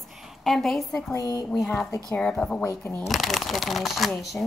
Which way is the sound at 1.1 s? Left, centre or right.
Left.